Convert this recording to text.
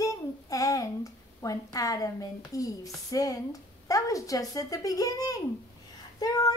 Didn't end when Adam and Eve sinned. That was just at the beginning. There are